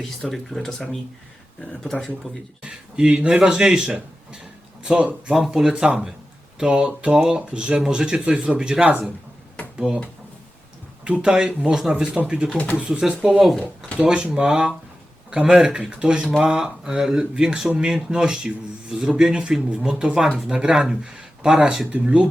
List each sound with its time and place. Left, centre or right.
0.0 s speech: centre
2.6 s speech: centre
5.3 s speech: centre
11.0 s speech: right
12.6 s speech: centre; by 22.3 s right